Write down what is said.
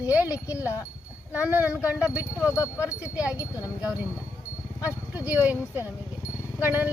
ಹೇಳಲಿಕ್ಕಿಲ್ಲ. ನಾನು ನನ್ನ ಗಂಡ ಬಿಟ್ಟು ಹೋಗೋ ಪರಿಸ್ಥಿತಿ ಆಗಿತ್ತು ನಮಗೆ ಅವರಿಂದ. ಅಷ್ಟು ಜೀವ ಹಿಂಸೆ ನಮಗೆ. ಗಂಡನ.